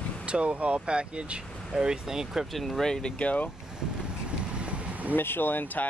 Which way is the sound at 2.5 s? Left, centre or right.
Centre.